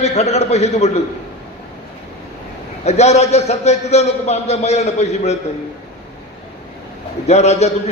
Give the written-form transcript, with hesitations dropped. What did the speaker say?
मी खटखट पैसे देऊ म्हटलं. ज्या राज्यात सत्ता आहे तिथं लोक आमच्या महिलांना पैसे मिळत नाही. ज्या राज्यात तुमची.